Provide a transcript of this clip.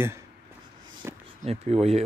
Et puis, vous voyez,